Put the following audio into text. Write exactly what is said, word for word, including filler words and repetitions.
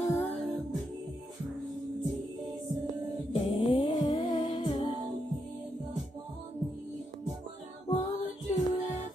Yeah. Wanna do that.